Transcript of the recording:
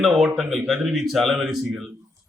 ஓட்டங்கள், கதிர்வீச்சு அலைவரிசைகள்.